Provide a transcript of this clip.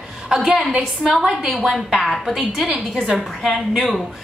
Again, they smell like they went bad, but they didn't because they're brand new.